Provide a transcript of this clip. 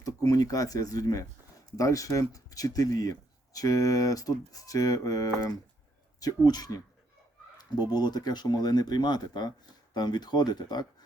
Тобто комунікація з людьми. Далі вчителі чи учні. Бо було таке, що могли не приймати, та? Там відходити, так?